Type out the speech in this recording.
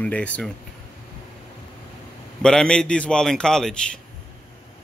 Someday soon. But I made these while in college.